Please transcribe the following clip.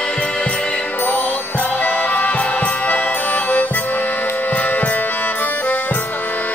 Było tak.